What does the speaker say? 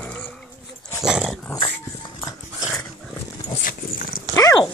Ow!